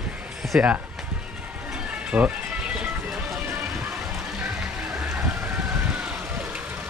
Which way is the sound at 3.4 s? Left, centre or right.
Right.